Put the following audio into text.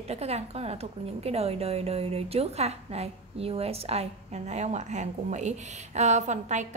Đó các anh, có là thuộc những cái đời đời đời đời trước ha. Này, USA, anh thấy không ạ? Hàng của Mỹ. Phần tay.